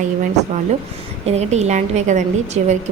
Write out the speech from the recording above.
Events వాళ్ళు. ఎందుకంటే ఇలాంటివే కదండి చివరికి.